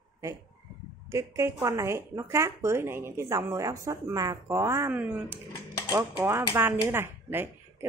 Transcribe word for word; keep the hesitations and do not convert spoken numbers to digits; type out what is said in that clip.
Đấy. Cái cái con này nó khác với này những cái dòng nồi áp suất mà có có có van như thế này. Đấy. Cái